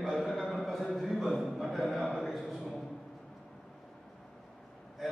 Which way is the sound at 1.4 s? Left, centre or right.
Centre.